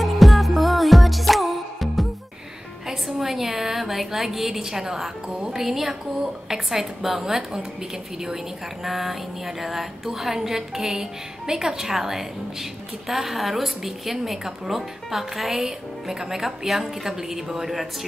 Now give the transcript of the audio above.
Hai semuanya, balik lagi di channel aku. Hari ini aku excited banget untuk bikin video ini karena ini adalah 200K Makeup Challenge. Kita harus bikin makeup look pakai makeup-makeup yang kita beli di bawah 200.